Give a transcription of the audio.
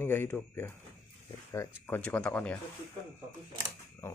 Ini nggak hidup ya. Kunci kontak on ya.